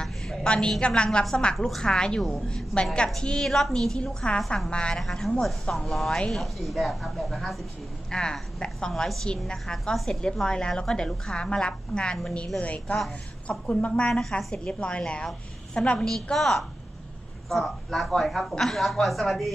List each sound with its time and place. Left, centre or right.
0.0 s a sound: centre
1.4 s a woman's voice: centre
5.0 s a woman's voice: centre
8.1 s a woman's voice: centre
12.5 s a woman's voice: left; by 19.5 s centre